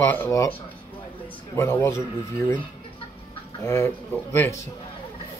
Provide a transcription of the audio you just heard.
Quite a lot when I wasn't reviewing, but this.